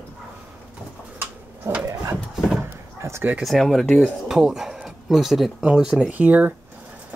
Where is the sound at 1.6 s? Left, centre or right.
Right.